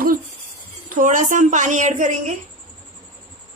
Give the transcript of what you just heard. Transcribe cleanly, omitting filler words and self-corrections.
थोड़ा सा हम पानी ऐड करेंगे।